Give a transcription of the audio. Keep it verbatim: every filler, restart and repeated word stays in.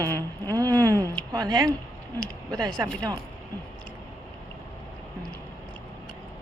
อืมฮ้อนแฮงอืมบ่ได้ซ้ำพี่น้องอืม อืม